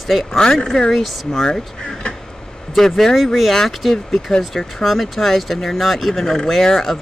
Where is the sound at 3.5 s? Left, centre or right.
Centre.